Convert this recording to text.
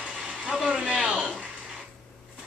How about an L?